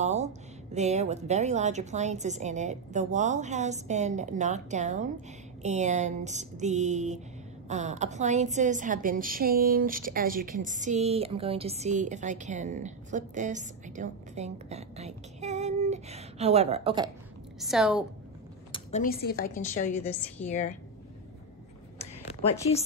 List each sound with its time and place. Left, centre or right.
0.0 s a woman's voice: centre
17.6 s a woman's voice: centre
18.7 s a woman's voice: centre